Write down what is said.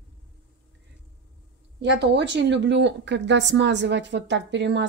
Я-то очень люблю, когда смазывать вот так, перемазывать.